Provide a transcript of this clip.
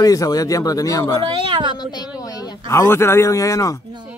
Visa, ya tiempo la tenían, va. Solo ella va, no tengo ella. ¿A vos te la dieron y ella no? No.